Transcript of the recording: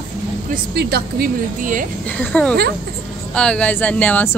Crispy duck भी मिलती है। Guys, I never saw.